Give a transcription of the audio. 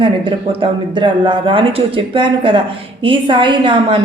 నిద్రపోతావు. నిద్ర అలా రానిచో చెప్పాను కదా, ఈ సాయి నామాన్ని.